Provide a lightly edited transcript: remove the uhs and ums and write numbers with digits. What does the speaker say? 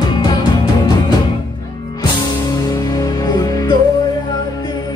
Mundo'y ating.